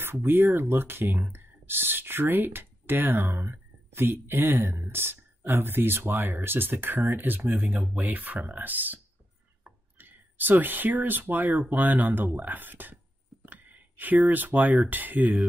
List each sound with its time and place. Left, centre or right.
0.0 s speech: right
7.7 s speech: right
13.5 s a sound: right
14.9 s speech: right